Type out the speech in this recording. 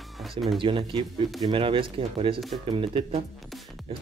Se menciona aquí, primera vez que aparece esta camionetita.